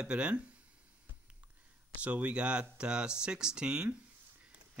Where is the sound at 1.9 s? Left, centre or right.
Right.